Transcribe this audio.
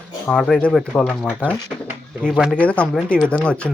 Order అయితే పెట్టుకోవాలన్నమాట. ఈ బండికి అయితే కంప్లైంట్ ఈ విధంగా వచ్చింది.